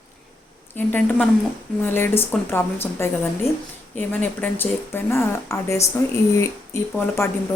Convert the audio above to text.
ఏంటంటే మనం లేడీస్ కొన్ని ప్రాబ్లమ్స్ ఉంటాయి కదండి, ఏమైనా ఎప్పుడైనా చేయకపోయినా ఆ డేస్లో ఈ పూలపాడ్యం.